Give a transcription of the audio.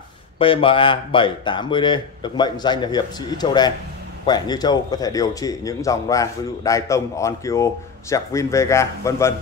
PMA 780D được mệnh danh là hiệp sĩ châu đen, khỏe như trâu, có thể điều trị những dòng loa ví dụ Dayton, Onkyo, Cerwin Vega vân vân.